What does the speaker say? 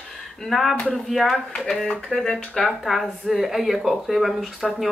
Na brwiach kredeczka ta z Eyeko, o której Wam już ostatnio